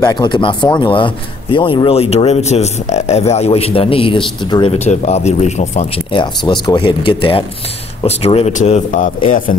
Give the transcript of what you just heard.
Back and look at my formula, the only really derivative evaluation that I need is the derivative of the original function f. So let's go ahead and get that. What's the derivative of f in